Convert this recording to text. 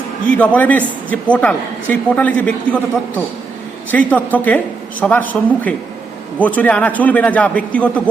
EMMS যে portal, সেই পোর্টালে যে ব্যক্তিগত তথ্য, সেই তথ্যকে সবার সম্মুখে গোচরে আনা চলবে না, যা ব্যক্তিগত।